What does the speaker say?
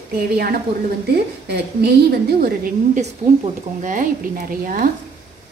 தேவையான பொருள் வந்து நெய் வந்து ஒரு 2 ஸ்பூன் போட்டுக்கோங்க. இப்படி நிறையா.